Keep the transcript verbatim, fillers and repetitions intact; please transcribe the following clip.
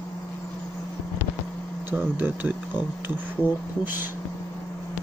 Так, де той автофокус?